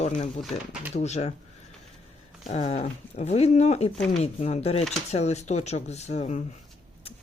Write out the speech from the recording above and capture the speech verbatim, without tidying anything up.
Чорне буде дуже е, видно і помітно. До речі, це листочок з.